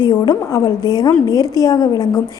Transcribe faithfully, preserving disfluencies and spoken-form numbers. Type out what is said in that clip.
யோடும் அவள் தேகம் நேர்த்தியாக விளங்கும்.